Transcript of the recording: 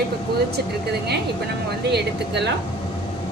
இப்போ கொதிச்சிட்டு இருக்குதுங்க. இப்போ நம்ம வந்து எடுத்துக்கலாம்.